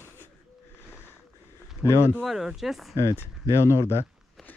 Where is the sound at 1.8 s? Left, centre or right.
Left.